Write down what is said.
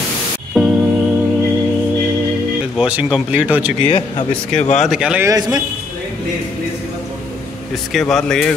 Washing complete हो चुकी है। अब इसके बाद क्या लगेगा इसमें? इसके बाद लगेगा।